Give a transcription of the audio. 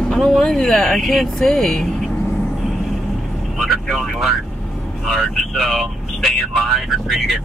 I don't want to do that. I can't see. Well, that's the only way. Or just stay in line until you get